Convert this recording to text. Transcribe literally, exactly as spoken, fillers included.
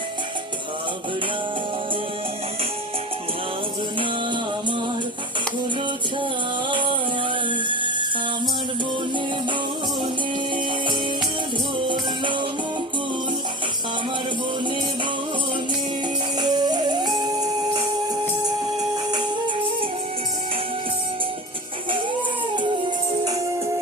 ভাবনা ভাবনা আমার হলো ছাই, আমার বনে বনে ধরলো মুকুল, আমার বনে বনে।